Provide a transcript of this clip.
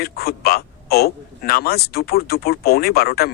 খুতবা ও নামাজ দুপুর 11:45।